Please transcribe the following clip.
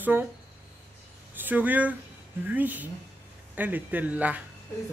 Sérieux? Oui, elle était là.